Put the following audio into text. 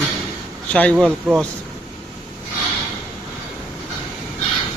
Sahiwal cross.